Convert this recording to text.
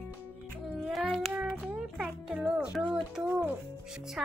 న్యాయాధిపతులు, రూతు.